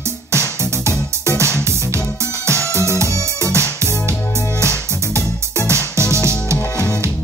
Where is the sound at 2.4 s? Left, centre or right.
Right.